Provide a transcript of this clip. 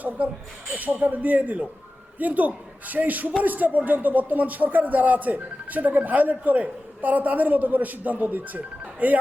সরকার দিয়ে দিল, কিন্তু সেই সুপারিশটা পর্যন্ত বর্তমান সরকার যারা আছে সেটাকে ভায়োলেট করে তারা তাদের মতো করে সিদ্ধান্ত দিচ্ছে। এই।